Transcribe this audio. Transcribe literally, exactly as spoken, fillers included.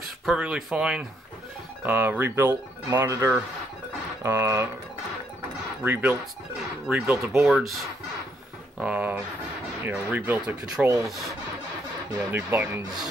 It's perfectly fine. Uh, rebuilt monitor, uh, rebuilt, rebuilt the boards, uh, you know, rebuilt the controls, you know, new buttons.